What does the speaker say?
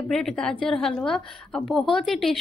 Favourite गाजर हलवा और बहुत ही।